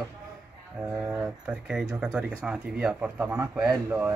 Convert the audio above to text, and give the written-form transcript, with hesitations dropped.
Perché i giocatori che sono andati via portavano a quello.